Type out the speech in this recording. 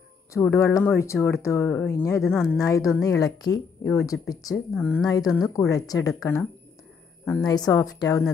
ചൂടുവെള്ളം ഒഴിച്ചു കൊടുത്തു കഴിഞ്ഞാൽ ഇത് നന്നായി ഇതൊന്ന് ഇളക്കി യോജിപ്പിച്ച് നന്നായി ഇതൊന്ന് കുഴച്ചെടുക്കണം. നന്നായി സോഫ്റ്റ് ആവുന്നത്.